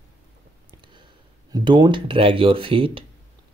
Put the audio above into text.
Don't drag your feet.